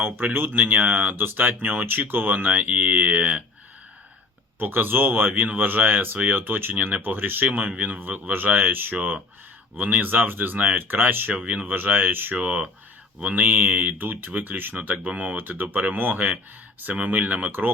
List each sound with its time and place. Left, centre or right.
0.0 s speech: right
0.8 s speech: right
1.1 s speech: right
4.6 s speech: right
16.1 s speech: right